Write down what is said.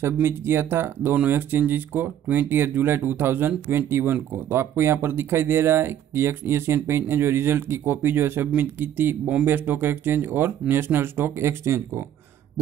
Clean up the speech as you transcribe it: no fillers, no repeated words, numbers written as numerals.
Submit किया था दोनों एक्सचेंजेस को 20 जुलाई 2021 को। तो आपको यहाँ पर दिखाई दे रहा है कि एशियन पेंट ने जो रिजल्ट की कॉपी जो है सबमिट की थी बॉम्बे स्टॉक एक्सचेंज और national stock exchange को।